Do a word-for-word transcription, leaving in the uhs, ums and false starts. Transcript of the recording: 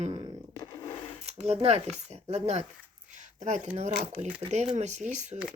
Владнати все, владнати. Давайте на оракулі подивимось лісу.